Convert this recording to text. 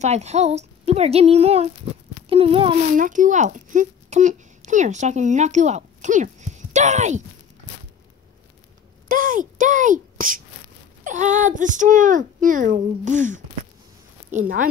Health. You better give me more. Give me more, I'm gonna knock you out. Come here, so I can knock you out. Come here. Die! Die! Die! Psh. Ah, the storm! And I'm